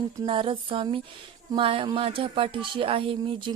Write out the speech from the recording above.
जिंकणारच. स्वामी माझ्या पाठीशी आहे. मी.